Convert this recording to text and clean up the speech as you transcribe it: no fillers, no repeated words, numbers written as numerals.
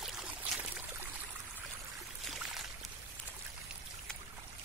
(no speech)